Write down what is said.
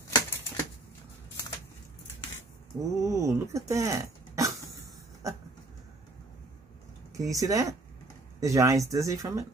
Ooh, look at that. Can you see that? Is your eyes dizzy from it?